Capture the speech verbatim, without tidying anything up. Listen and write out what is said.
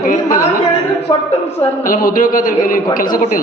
ನಾವು ಕೇಳಿದ್ರೆ ಕೊಟ್ಟರು ಸರ್. ಅಲ್ಲ, ಉದ್ಯೋಗ ಖಾತ್ರಿ ನೀವು ಕೆಲಸ ಕೊಟ್ಟಿಲ್ಲ.